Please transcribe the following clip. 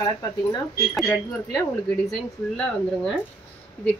Colour பார்த்தீங்கன்னா thread ஒர்க்கில் உங்களுக்கு டிசைன் ஃபுல்லாக வந்துருங்க. இது.